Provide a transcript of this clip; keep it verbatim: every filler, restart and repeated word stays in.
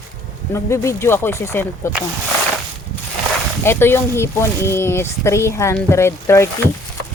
Nagbibideo ako, isisend ko to. Ito yung hipon is three hundred thirty.